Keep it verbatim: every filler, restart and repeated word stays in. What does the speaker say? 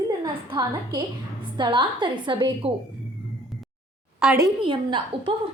ಸ್ಥಾನಕ್ಕೆ ಸ್ಥಳಾಂತರಿಸಬೇಕು. ಅಡೀನಿಯಂನ ಉಪವರ್ಗ.